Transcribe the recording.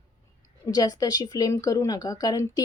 जास्त अशी फ्लेम करू नका, कारण